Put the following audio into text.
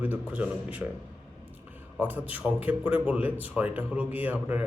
দুঃখজনক বিষয়। অর্থাৎ সংক্ষেপ করে বললে 6টা হলো গিয়ে আপনার।